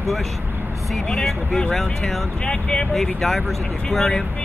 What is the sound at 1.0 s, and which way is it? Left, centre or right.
Speech, centre.